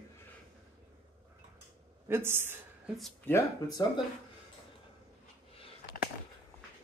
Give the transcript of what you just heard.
It's something.